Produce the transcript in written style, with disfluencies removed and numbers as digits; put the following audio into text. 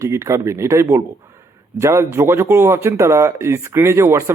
Ticket কাটবেন, এটাই বলবো। যারা যোগাযোগ করবো ভাবছেন তারা স্ক্রিনে যে হোয়াটসঅ্যাপ